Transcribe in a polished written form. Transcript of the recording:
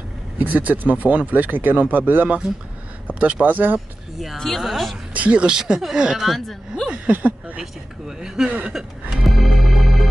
Ich sitze jetzt mal vorne, vielleicht kann ich gerne noch ein paar Bilder machen. Habt ihr Spaß gehabt? Ja. Tierisch. Tierisch. Der Wahnsinn. War richtig cool.